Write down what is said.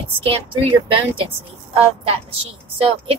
Scan through your bone density of that machine. So if